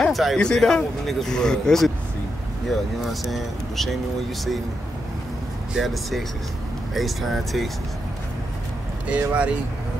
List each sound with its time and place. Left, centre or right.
0.0 s a sound: centre
0.4 s speech: centre
5.8 s speech: centre
9.1 s speech: centre